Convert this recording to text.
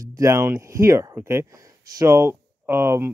Down here, okay? So